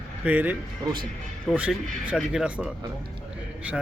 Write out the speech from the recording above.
പേര്? റോഷൻ. റോഷിൻ ഷാജി കൈലാസ് എന്നാണ്.